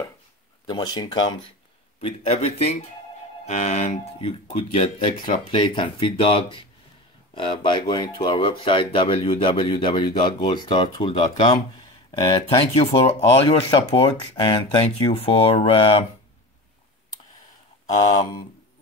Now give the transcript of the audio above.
The machine comes with everything, and you could get extra plate and feed dogs by going to our website, www.goldstartool.com. Thank you for all your support, and thank you for